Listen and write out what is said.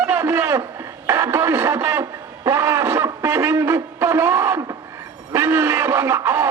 দিয়ে একই সাথে পরাশক্তি হিন্দুত্ববাদ দিল্লি এবং।